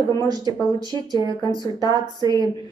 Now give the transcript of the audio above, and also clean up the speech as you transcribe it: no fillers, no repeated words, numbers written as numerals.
Вы можете получить консультации.